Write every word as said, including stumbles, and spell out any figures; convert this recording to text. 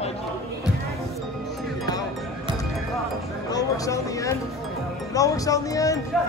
It all works out in the end. It all works out in the end.